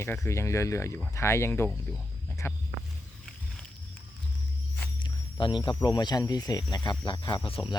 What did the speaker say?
ก็คือยังเหลือๆอยู่ท้ายยังโด่งอยู่นะครับ ตอนนี้ก็โปรโมชั่นพิเศษนะครับ ราคาผสม